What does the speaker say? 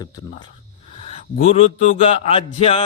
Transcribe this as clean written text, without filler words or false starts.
చెప్తున్నారు. గురుతుగా.